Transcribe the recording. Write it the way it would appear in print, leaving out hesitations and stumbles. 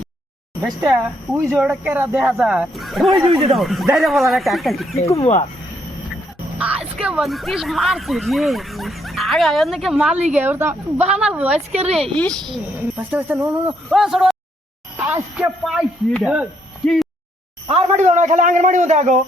বেশটা ওই যে ওটা কেরা দেখা যায়। ওই যে দাও দাইরা বলা একটা একটা কি কুমুয়া। আজকে বান্তিস মারছে রে, আগে অনেকে মালিক ওর বানাবো আজকে রে, ইস। বাস্তে বাস্তে, no no no, ও সরো, আজকে পাইছি এটা কি আর মাটি দাও না, খালি আঙ্গের মাটি মধ্যে আগো।